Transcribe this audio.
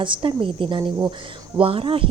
ಅಷ್ಟಮಿ ದಿನ ನೀವು ವಾರಾಹಿ.